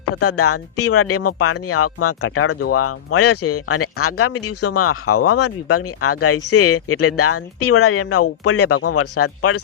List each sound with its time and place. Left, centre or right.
0.2 s speech: left